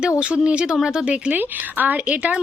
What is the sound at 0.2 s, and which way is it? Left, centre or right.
A woman's voice, right.